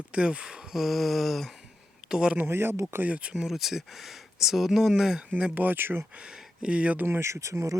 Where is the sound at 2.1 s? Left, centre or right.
Centre.